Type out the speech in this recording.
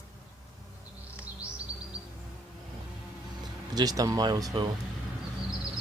Gdzieś tam mają swoją.